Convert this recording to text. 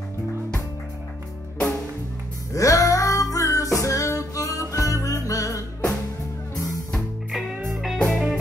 Ever since the day we met.